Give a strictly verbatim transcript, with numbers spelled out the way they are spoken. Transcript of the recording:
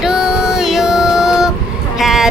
To you.